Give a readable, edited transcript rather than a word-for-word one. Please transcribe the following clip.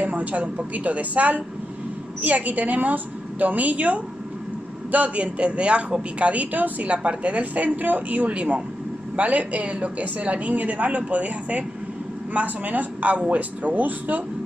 Hemos echado un poquito de sal y aquí tenemos tomillo, dos dientes de ajo picaditos y la parte del centro y un limón, ¿vale? Lo que es el aliño y demás lo podéis hacer más o menos a vuestro gusto.